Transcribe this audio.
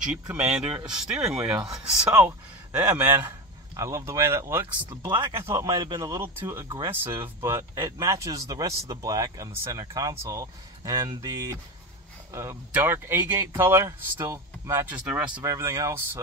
Jeep Commander steering wheel. So, yeah, man, I love the way that looks. The black I thought might have been a little too aggressive, but it matches the rest of the black on the center console, and the dark agate color still matches the rest of everything else.